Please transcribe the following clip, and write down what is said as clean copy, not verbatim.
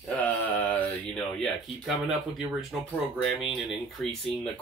You know, yeah, keep coming up with the original programming and increasing the